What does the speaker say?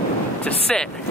To sit.